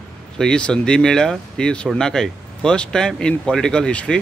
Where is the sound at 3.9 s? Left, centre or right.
Left.